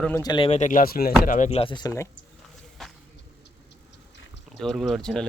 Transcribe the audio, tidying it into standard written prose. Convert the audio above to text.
నుంచి ఏవైతే గ్లాసులు ఉన్నాయో సార్, అవే గ్లాసెస్ ఉన్నాయి. డోర్ కూడా ఒరిజినల్.